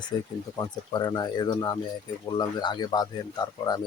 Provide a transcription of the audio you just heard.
কিন্তু কনসেপ্ট করে না। এজন্য আমি একে বললাম যে আগে বাঁধেন, তারপর আমি।